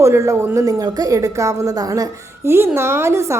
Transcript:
പോലുള്ള ഒന്ന് നിങ്ങൾക്ക് എടുക്കാവുന്നതാണ്. ഈ 4